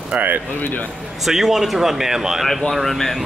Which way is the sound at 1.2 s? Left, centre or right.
Centre.